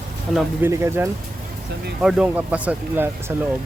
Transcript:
Ano, bibili ka dyan? Or doon ka pa sa loob?